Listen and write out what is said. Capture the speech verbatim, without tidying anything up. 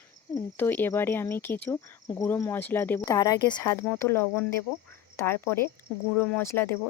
তো এবারে আমি কিছু গুঁড়ো মশলা দেবো। তার আগে স্বাদ মতো লবণ দেবো, তারপরে গুঁড়ো মশলা দেবো।